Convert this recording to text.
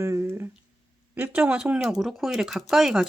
일정한 속력으로 코일에 가까이.